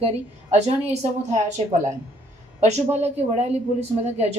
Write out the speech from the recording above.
કરી અજાણ્યા ઇસમો થયા છે પલાયન. પશુપાલકે વડાલી પોલીસ મથકે.